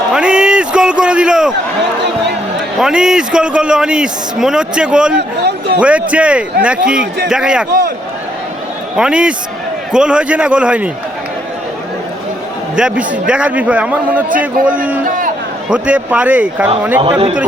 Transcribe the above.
Anise গোল করে দিল, anise গোল করলো। অনিশ, মনে হচ্ছে গোল হয়েছে নাকি, দেখা যাক। অনিশ গোল হয়েছে না গোল হয়নি দেখার বিষয়। আমার মনে হচ্ছে গোল হতে পারে, কারণ অনেকটা ভিতরে।